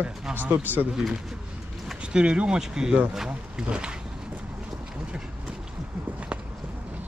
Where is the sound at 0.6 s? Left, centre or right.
Right.